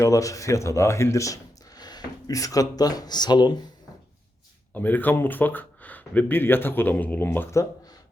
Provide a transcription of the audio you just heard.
Fiyata dahildir. Üst katta salon, Amerikan mutfak ve bir yatak odamız bulunmakta.